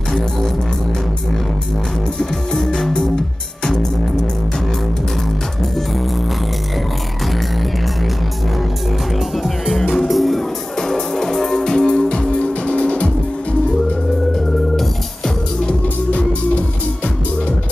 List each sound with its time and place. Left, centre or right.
2.5 s music: centre
9.4 s music: centre; by 13.1 s left
16.1 s music: left